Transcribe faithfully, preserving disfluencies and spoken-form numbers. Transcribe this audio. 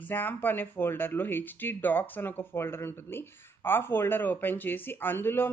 Example అనే ఫోల్డర్లో HT docs అని ఒక ఫోల్డర్ ఉంటుంది. ఆ ఫోల్డర్ ఓపెన్ చేసి అందులో.